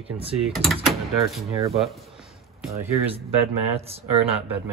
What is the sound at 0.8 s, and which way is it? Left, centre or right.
Speech, centre.